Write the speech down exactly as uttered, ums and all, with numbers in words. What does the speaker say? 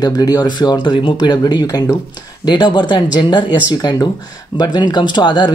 W D, or if you want to remove P W D, you can do. Date of birth and gender, yes, you can do. But when it comes to Aadhaar,